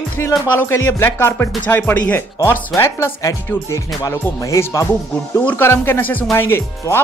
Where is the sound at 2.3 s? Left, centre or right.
Left.